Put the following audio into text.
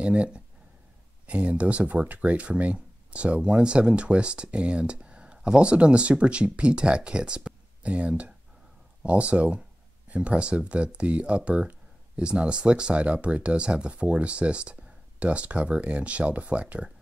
In it, and those have worked great for me. So 1 in 7 twist, and I've also done the super cheap PTAC kits, and also impressive that the upper is not a slick side upper. It does have the forward assist, dust cover, and shell deflector.